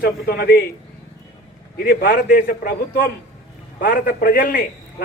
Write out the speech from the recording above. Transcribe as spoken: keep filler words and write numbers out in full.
చంపుతున్నది. ఇది భారతదేశ ప్రభుత్వం భారత ప్రజల్ని.